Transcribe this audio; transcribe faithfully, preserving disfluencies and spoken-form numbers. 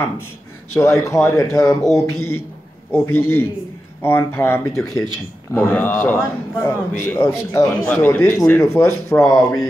So I call the term O P O P E, on palm education model. So, uh, so, uh, so this will be the first floor we.